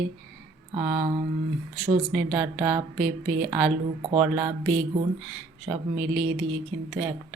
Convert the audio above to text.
সজনে ডাঁটা, পেঁপে, আলু, কলা, বেগুন সব মিলিয়ে দিয়ে কিন্তু একটা।